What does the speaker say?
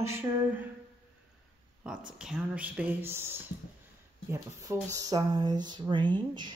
Washer, lots of counter space. You have a full-size range.